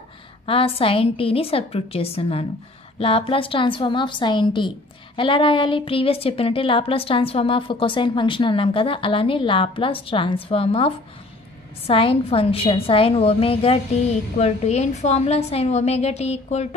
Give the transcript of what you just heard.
ఆ సైన్ టీని సబ్స్టిట్యూట్ చేస్తున్నాను. Laplace transform of sine t ఎలా రాయాలి? ప్రీవియస్ చెప్పినట్టే Laplace transform of cosine function అన్నాం కదా, అలానే Laplace transform of sine function sine omega t equal to ఏంటి formula? Sine omega t equal to